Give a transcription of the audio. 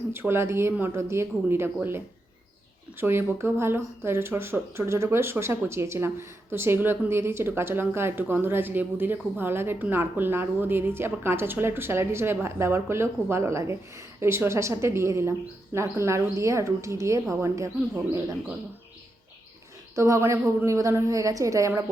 ছোলা দিয়ে মটর দিয়ে ঘুগনিটা করলে শরীরের পক্ষেও ভালো। তো একটু ছোটো ছোটো করে শসা কুচিয়েছিলাম, তো সেগুলো এখন দিয়ে দিচ্ছি। একটু কাঁচা লঙ্কা, একটু গন্ধরাজ লেবু দিলে খুব ভালো লাগে। একটু নারকোল নাড়ুও দিয়ে দিচ্ছি। আবার কাঁচা ছোলা একটু স্যালাড হিসেবে ব্যবহার করলেও খুব ভালো লাগে। ওই শসার সাথে দিয়ে দিলাম নারকোল নাড়ু দিয়ে আর রুটি দিয়ে ভগবানকে এখন ভোগ নিবেদন করবো। তো ভগবানের ভোগ নিবেদন হয়ে গেছে, এটাই আমরা।